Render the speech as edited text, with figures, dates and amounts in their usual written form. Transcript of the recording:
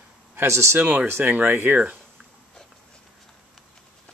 Has a similar thing right here.